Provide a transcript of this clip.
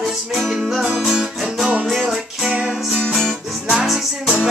Is making love and no one really cares. There's Nazis in the